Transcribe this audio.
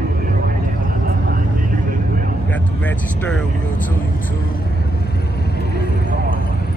Got the matching steering wheel too, YouTube.